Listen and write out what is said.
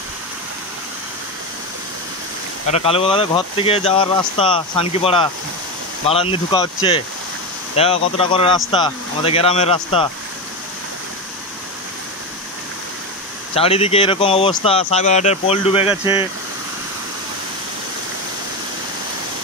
একটা কালু কাকাদের ঘর থেকে যাওয়ার রাস্তা, সানকিপাড়া বারান্দি ঢুকা হচ্ছে। দেখো কতটা করে রাস্তা, আমাদের গ্রামের রাস্তা। চারিদিকে এরকম অবস্থা, সাইবারহাটের পোল ডুবে গেছে।